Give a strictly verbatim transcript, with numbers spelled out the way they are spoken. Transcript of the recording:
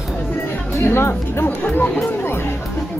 ま、でもそんな黒いの。